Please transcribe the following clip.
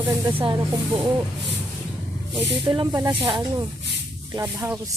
Maganda sana kung buo. O, dito lang pala sa ano, clubhouse.